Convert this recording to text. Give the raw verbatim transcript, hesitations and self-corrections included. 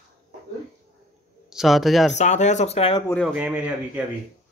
सात हजार। सात हजार सब्सक्राइबर पूरे हो गए हैं मेरे अभी के अभी।